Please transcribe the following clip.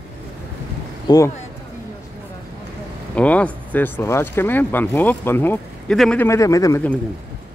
О, це з словачками. Бангоф, Бангоф. Ідемо, ідемо, ідемо, ідемо, ідемо, ідемо.